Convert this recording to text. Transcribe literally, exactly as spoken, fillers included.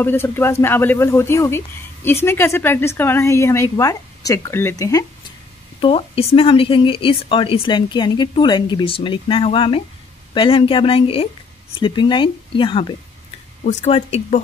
तो सबके पास में अवेलेबल होती होगी। इसमें कैसे प्रैक्टिस करवाना है ये हम एक बार चेक कर लेते हैं। तो इसमें हम लिखेंगे इस और इस लाइन के, यानी कि टू लाइन के बीच में लिखना होगा हमें। पहले हम क्या बनाएंगे, एक स्लीपिंग लाइन यहाँ पे, उसके बाद एक बहुत।